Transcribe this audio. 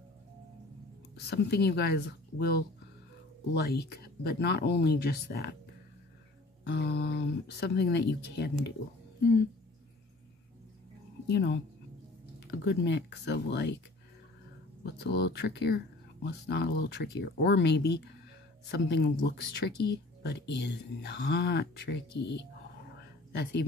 Something you guys will like, but not only just that. Something that you can do. You know, a good mix of like, what's a little trickier, what's not a little trickier. Or maybe something looks tricky, but is not tricky. That's even